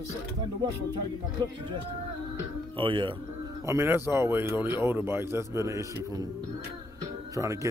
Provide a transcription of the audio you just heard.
Thunder West, I'm trying to get my clutch adjusted. Oh, yeah. I mean, that's always on the older bikes. That's been an issue from trying to get